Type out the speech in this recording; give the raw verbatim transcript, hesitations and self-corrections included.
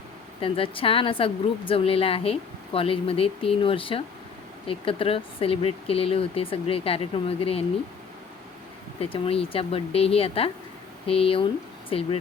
त्यांचा छान असा ग्रुप जमलेला आहे. कॉलेजमध्ये तीन वर्ष एकत्र सेलिब्रेट केलेले होते सगळे कार्यक्रम वगैरे यांनी, त्याच्यामुळे हिचा बड्डेही आता हे येऊन सेलिब्रेट.